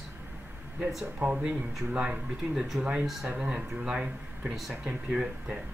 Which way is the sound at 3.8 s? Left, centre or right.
Centre.